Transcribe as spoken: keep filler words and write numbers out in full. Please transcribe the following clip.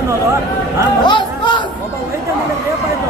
ಒಬ್ಬ ವೈದ್ಯ ಮೇಲೆ ರೇಪ್ ಆಯ್ತು.